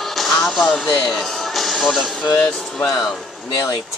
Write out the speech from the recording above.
How about this? For the first round, nearly